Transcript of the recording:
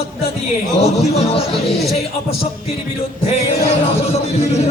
দিয়ে সেই অপশক্তির বিরুদ্ধে।